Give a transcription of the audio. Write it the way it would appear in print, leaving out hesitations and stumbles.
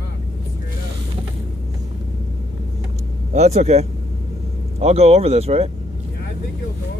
Straight up. That's okay. I'll go over this, right? Yeah, I think you'll go.